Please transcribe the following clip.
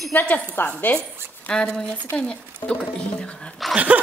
ナチャスさんです。あー、でも痩せたいねとか言いながら。